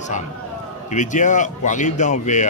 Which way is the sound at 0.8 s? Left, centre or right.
Left.